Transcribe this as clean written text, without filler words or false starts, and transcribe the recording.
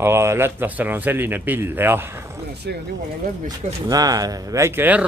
Aga lätlastel on selline pill, jah. See on jumala lämmis ka. Näe, väike.